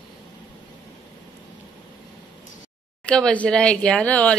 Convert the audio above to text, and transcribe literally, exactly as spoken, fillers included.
का बज रहा है ग्यारह और।